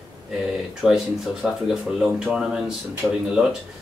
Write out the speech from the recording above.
Twice in South Africa for long tournaments and traveling a lot.